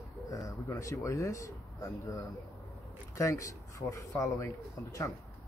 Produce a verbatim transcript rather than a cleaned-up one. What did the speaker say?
Uh, we're gonna see what it is, and uh, thanks for following on the channel.